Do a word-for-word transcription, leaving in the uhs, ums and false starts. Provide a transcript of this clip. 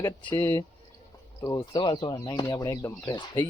સ્વાગત છે. તો સવાર સવાર નાઈને આપણે એકદમ ફ્રેશ થઈ.